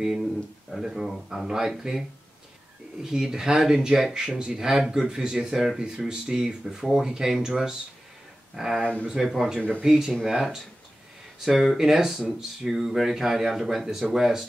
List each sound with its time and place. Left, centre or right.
0.2 s speech: centre